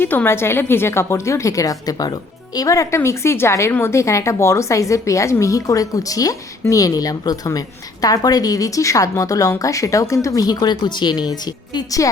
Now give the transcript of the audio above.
তোমরা চাইলে ভেজা কাপড় দিয়েও ঢেকে রাখতে পারো। এবার একটা মিক্সির জারের মধ্যে এখানে একটা বড় সাইজের পেঁয়াজ মিহি করে কুচিয়ে নিয়ে নিলাম প্রথমে। তারপরে দিয়ে দিচ্ছি স্বাদ মতো লঙ্কা, সেটাও কিন্তু মিহি করে কুচিয়ে নিয়েছি। দিচ্ছি।